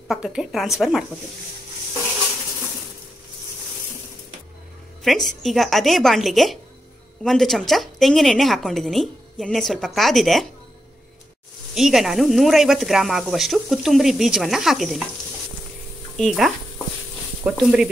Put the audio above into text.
ಪಕ್ಕಕ್ಕೆ ಟ್ರಾನ್ಸ್ಫರ್ ಮಾಡ್ಕೊತೀನಿ. ಫ್ರೆಂಡ್ಸ್, ಈಗ ಅದೇ ಬಾಣಲಿಗೆ ಒಂದು ಚಮಚ ತೆಂಗಿನೆಣ್ಣೆ ಹಾಕ್ಕೊಂಡಿದ್ದೀನಿ. ಎಣ್ಣೆ ಸ್ವಲ್ಪ ಕಾದಿದೆ. ಈಗ ನಾನು 150 ಗ್ರಾಮ್ ಆಗುವಷ್ಟು ಕೊತ್ತಂಬರಿ ಬೀಜವನ್ನು ಹಾಕಿದ್ದೀನಿ. ಈಗ ಕೊತ್ತಂಬರಿ.